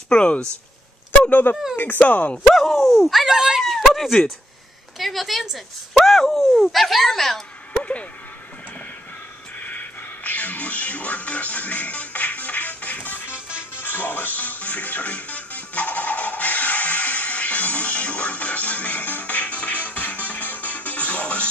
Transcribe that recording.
Bros. Don't know the f***ing song. Woohoo! I know it! What is it? Caramel Dancing. Woohoo! By Caramel. Okay. Choose your destiny. Flawless victory. Choose your destiny. Flawless.